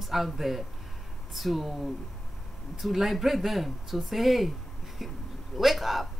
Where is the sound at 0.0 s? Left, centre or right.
Centre.